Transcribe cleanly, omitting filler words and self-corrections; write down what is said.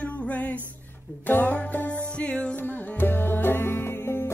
Race, darkness seals my eyes.